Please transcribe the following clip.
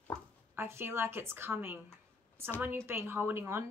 I feel like it's coming. Someone you've been holding on